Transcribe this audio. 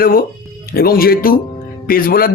দেবো। এবং যেহেতু পেস বোলার।